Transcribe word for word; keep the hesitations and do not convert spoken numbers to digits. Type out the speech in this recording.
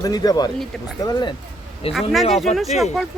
নিতে পারে। নিতে পারে। বুঝতে পারলেন? এই জন্য আপনাদের জন্য অফারটি সকল।